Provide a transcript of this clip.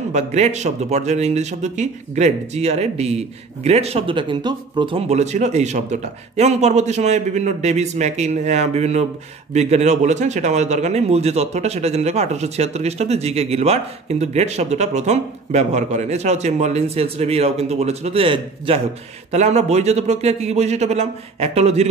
বা গ্রেড শব্দ, পর্যায়নের ইংরেজি শব্দ কি? Grade, GRADE, grade শব্দটা কিন্তু প্রথম বলেছিল এই শব্দটা। এবং পরবর্তী সময়ে বিভিন্ন ডেভিস, ম্যাকিন, বিভিন্ন বিজ্ঞানীরাও বলেছেন, সেটা আমাদের দরকার নেই। মূল যে তথ্যটা সেটা জেনে রাখো, 1876 খ্রিস্টাব্দে জি.কে গিলবার্ট কিন্তু গ্রেড শব্দটা প্রথম ব্যবহার করেন। এছাড়াও চেম্বারলিন, সেলস রেবি এরাও কিন্তু বলেছিল। তো যাই হোক, তাহলে আমরা বহির্জাত প্রক্রিয়া কী কী বৈশিষ্ট্য পেলাম? একটা হলো ধীর